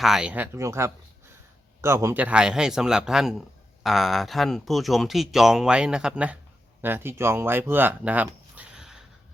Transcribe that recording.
ถ่ายฮะท่านผู้ชมครับ ก็ผมจะถ่ายให้สำหรับท่านผู้ชมที่จองไว้นะครับนะที่จองไว้เพื่อนะครับ